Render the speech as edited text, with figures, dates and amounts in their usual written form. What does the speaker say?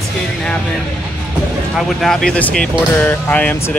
Skating happened. I would not be the skateboarder I am today.